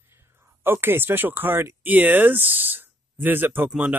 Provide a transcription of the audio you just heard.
Okay, special card is visit Pokemon.